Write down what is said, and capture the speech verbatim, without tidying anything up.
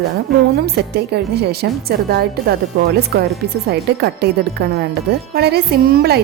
മൂന്നും സെറ്റായി കഴിഞ്ഞ ശേഷം ചെറുതായിട്ട് ഇത് അതുപോലെ സ്ക്വയർ പീസസ് ആയിട്ട് കട്ട് ചെയ്തെടുക്കുകയാണ് വേണ്ടത്. വളരെ സിമ്പിളായിട്ട്.